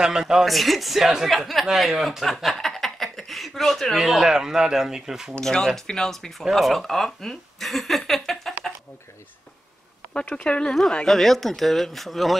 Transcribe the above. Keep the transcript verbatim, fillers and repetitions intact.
Nej, men, ja, det kanske inte. Nej, gör inte det. Vi låter den Vi vara. Lämnar den mikrofonen där. Kant finansmikrofon. Ja. Ja, förlåt. Ja. Mm. Vart tog Carolina vägen? Jag vet inte. Hon